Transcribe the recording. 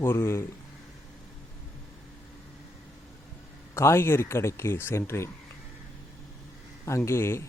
ஒரு காய்கறி கடைக்கு சென்றேன். அங்கே.